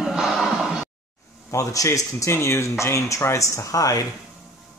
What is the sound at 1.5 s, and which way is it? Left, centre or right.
Speech, left.